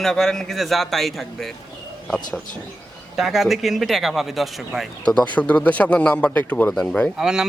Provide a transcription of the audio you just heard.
মনে করেন কি যে যা তাই থাকবে। আচ্ছা আচ্ছা, টাকা দিয়ে কিনবে টাকা পাবে দর্শক ভাই। তো দর্শকদের উদ্দেশ্যে আপনার নাম্বারটা একটু বলে দেন ভাই। আমার।